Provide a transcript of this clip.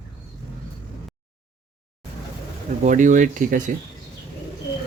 Body weight ঠিক আছে।